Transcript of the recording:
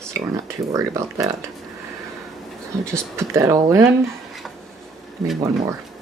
So we're not too worried about that. So just put that all in. Maybe one more.